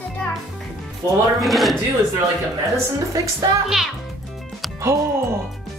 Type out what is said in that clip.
The dark. Well, what are we going to do? Is there a medicine to fix that? No. Oh.